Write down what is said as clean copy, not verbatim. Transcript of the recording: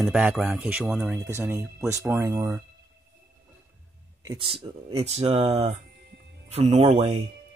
In the background, in case you're wondering if there's any whispering or... It's from Norway.